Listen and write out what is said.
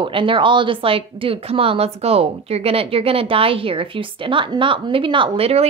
And they're all just like, dude, come on, let's go. You're gonna die here if you maybe not literally.